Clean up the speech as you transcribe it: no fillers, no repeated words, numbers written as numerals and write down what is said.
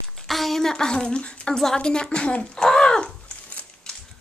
I am at my home. I'm vlogging at my home. Ah!